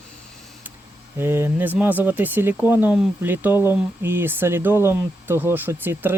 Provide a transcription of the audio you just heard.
Не змазувати силіконом, літолом і солідолом, того що ці три.